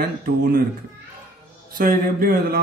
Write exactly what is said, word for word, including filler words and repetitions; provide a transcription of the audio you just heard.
டூன்னு இருக்குது. ஸோ இது எப்படி எழுதலாம்?